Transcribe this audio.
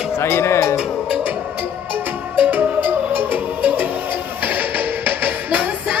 사이렌.